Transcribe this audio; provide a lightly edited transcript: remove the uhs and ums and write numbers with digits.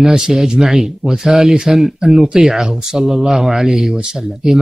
الناس أجمعين. وثالثا أن نطيعه صلى الله عليه وسلم.